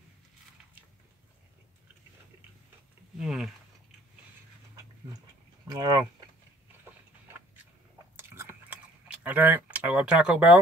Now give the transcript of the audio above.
Wow. Okay, I love Taco Bell.